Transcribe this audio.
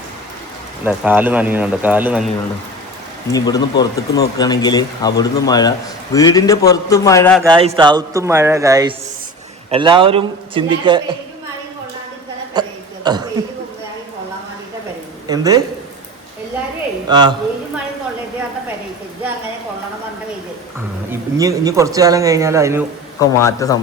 അല്ല, കാല് നനയുന്നുണ്ട്, കാല് നനയുന്നുണ്ട്. ഇനി ഇവിടുന്ന് പുറത്തേക്ക് നോക്കുകയാണെങ്കിൽ അവിടുന്ന് മഴ, വീടിന്റെ പുറത്തും മഴ ഗായ്സ്, അകത്തും മഴ ഗായ്സ്. എല്ലാവരും ചിന്തിക്ക. എന്ത്? ഇനി കുറച്ചു കാലം കഴിഞ്ഞാൽ അതിനൊക്കെ മാറ്റം.